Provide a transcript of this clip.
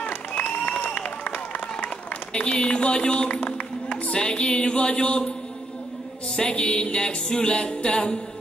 Szegény vagyok, szegény vagyok, szegénynek születtem.